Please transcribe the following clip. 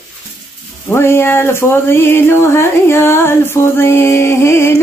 ويا الفضيل وهيا الفضيل.